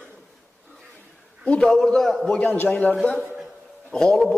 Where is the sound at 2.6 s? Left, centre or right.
Left.